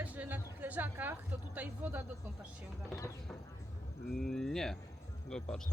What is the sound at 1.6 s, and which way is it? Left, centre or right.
Speech, right.